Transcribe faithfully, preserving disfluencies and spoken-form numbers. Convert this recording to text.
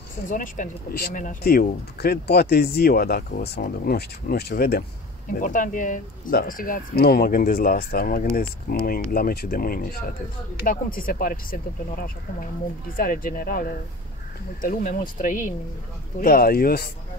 Sunt zone și pentru copii amenajate. Știu, cred poate ziua dacă o să mă duc, nu știu, nu știu, vedem. Important e să Da. câștigați. Nu mă gândesc la asta, mă gândesc mâine, la meciul de mâine și atât. Dar cum ți se pare ce se întâmplă în oraș acum? E o mobilizare generală, multă lume, mulți străini, turiști. Da, eu.